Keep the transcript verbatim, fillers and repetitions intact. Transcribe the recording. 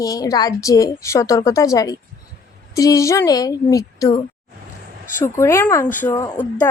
রাজ্যে সতর্কতা জারি, ত্রিশ জনের মৃত্যু। শূকরের মাংস উদ্ধার।